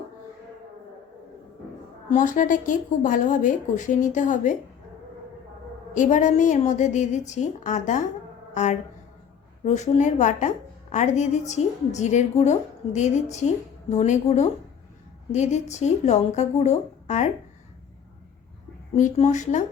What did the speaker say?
মশলাটাকে খুব ভালোভাবে কষিয়ে নিতে হবে। এবার আমি এর মধ্যে দিয়ে দিচ্ছি আদা আর রসুনের বাটা, আর দিয়ে দিচ্ছি জিরের গুঁড়ো, দিয়ে দিচ্ছি ধনে গুঁড়ো, দিয়ে দিচ্ছি লঙ্কা গুঁড়ো আর মিট মশলা।